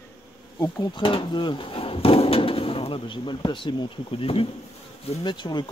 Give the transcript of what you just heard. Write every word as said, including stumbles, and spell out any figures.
Au contraire de... Alors là, bah, j'ai mal placé mon truc au début. De le mettre sur le